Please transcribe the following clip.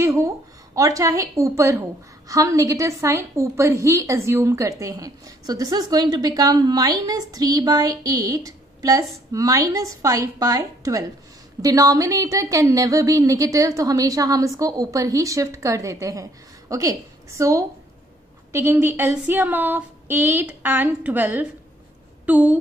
हो और चाहे ऊपर हो, हम नेगेटिव साइन ऊपर ही अज्यूम करते हैं। So this is going to become -3 by 8 plus -5 by 12. Denominator can never be negative, तो हमेशा हम इसको ऊपर ही शिफ्ट कर देते हैं। Okay, so taking the LCM of 8 and 12, 2.